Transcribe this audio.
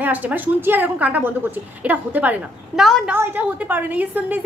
আসছে, মানে শুনছি আর এরকম কানটা বন্ধ করছি, এটা হতে পারে না, না না এটা হতে পারে না, ये सुनने।